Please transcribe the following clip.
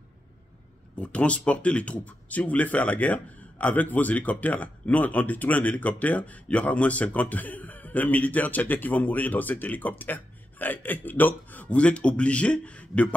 Pour transporter les troupes. Si vous voulez faire la guerre avec vos hélicoptères, là, nous, on détruit un hélicoptère, il y aura au moins 50 militaires tchadiens qui vont mourir dans cet hélicoptère. Donc, vous êtes obligés de